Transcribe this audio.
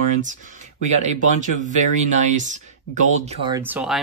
We got a bunch of very nice gold cards, so I'm